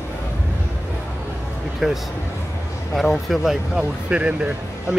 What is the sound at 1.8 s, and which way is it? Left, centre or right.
Speech, centre.